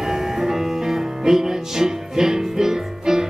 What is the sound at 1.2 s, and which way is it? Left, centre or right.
Music, centre.